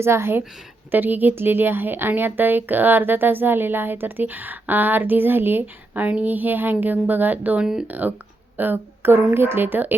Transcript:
आहे, तर ही घेतलेली आहे. आणि आता एक अर्धा तास झालेला आहे, तर ती अर्धी झाली आहे. आणि हे हँगिंग बघा, दोन करून घेतले तर.